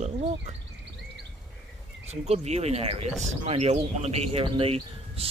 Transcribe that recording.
Little look. Some good viewing areas. Mind you, I wouldn't want to be here in the